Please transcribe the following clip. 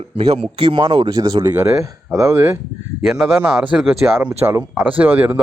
மிக முக்கியமான ஒரு விஷயத்தை சொல்லியிருக்காரு. அதாவது என்னதான் நான் அரசியல் கட்சி ஆரம்பித்தாலும் அரசியல்வாதி.